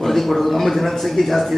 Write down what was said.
ವರದಿ ಕೊಡೋದು. ನಮ್ಮ ಜನಸಂಖ್ಯೆ ಜಾಸ್ತಿ ಇದೆ.